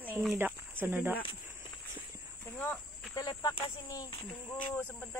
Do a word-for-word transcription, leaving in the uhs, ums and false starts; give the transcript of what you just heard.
Sini dak, sana dak. Tengok, kita lepak kat sini. Tunggu sebentar.